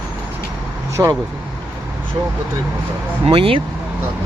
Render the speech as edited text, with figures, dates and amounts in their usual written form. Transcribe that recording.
Що робити? Що вам потрібно зараз? Мені? Так.